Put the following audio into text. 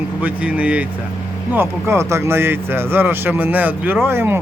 Інкубаційне яйце. Ну, а поки отак на яйце. Зараз ще ми не відбираємо.